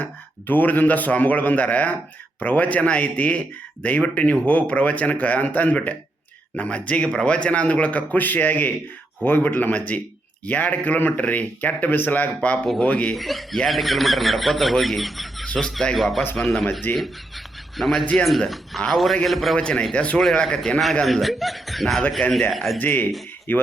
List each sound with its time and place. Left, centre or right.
0.0 s speech: left
13.1 s speech: centre
19.5 s speech: centre
21.1 s speech: centre
22.8 s speech: left